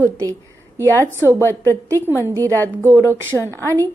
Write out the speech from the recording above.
होते. याचसोबत प्रत्येक मंदिरात गोरक्षण आणि.